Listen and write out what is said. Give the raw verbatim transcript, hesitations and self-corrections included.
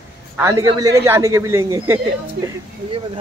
आने के भी लेंगे, जाने के भी लेंगे।